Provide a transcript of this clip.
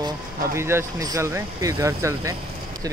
अभी जस्ट निकल रहे हैं, फिर घर चलते हैं।